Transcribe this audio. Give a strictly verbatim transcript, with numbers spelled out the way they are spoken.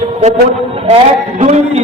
ওপর এক দুই।